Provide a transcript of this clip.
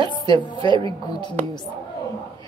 That's the very good news.